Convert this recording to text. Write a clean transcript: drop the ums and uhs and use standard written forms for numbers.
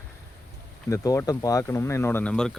இந்த தோட்டம் பார்க்கணும்னு என்னோடய நம்பருக்கு.